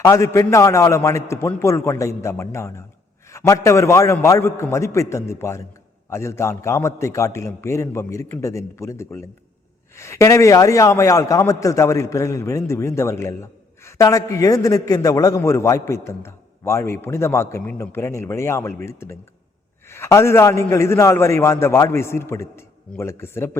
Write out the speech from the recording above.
அது பெண்ணானாலும் அனைத்து பொன்பொருள் கொண்ட இந்த மண்ணானாலும் மற்றவர் வாழும் வாழ்வுக்கு மதிப்பை தந்து பாருங்கள். அதில் தான் காமத்தை காட்டிலும் பேரின்பம் இருக்கின்றது என்று புரிந்து கொள்ளுங்கள். எனவே அறியாமையால் காமத்தில் தவறில் பிறனில் விழுந்து விழுந்தவர்கள் எல்லாம் தனக்கு எழுந்து நிற்க இந்த உலகம் ஒரு வாய்ப்பை தந்தால் வாழ்வை புனிதமாக்க மீண்டும் பிறனில் விழையாமல் விழித்திடுங்கள். அதுதான் நீங்கள் இது நாள் வரை வாழ்ந்த வாழ்வை சீர்படுத்தி உங்களுக்கு சிறப்பை.